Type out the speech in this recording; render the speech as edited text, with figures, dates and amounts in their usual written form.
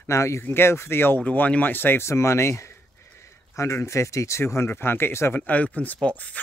Now you can go for the older one, you might save some money, 150, 200 pound. Get yourself an Openspot